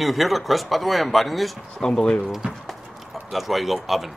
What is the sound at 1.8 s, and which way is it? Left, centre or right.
Speech, centre.